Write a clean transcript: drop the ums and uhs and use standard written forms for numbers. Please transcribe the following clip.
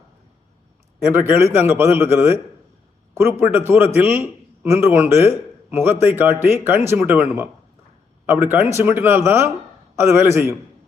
என்ற கேள்விக்கு அங்கே பதில் இருக்கிறது. குறிப்பிட்ட தூரத்தில் நின்று கொண்டு முகத்தை காட்டி கண் சிமிட்ட வேண்டுமா? அப்படி கண் சிமிட்டினால்தான் அது வேலை செய்யும்.